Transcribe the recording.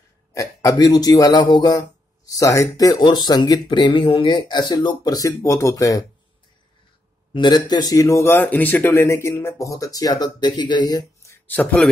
अभिरुचि वाला होगा, साहित्य और संगीत प्रेमी होंगे, ऐसे लोग प्रसिद्ध बहुत होते हैं। नृत्यशील होगा, इनिशिएटिव लेने की इनमें बहुत अच्छी आदत देखी गई है। सफल।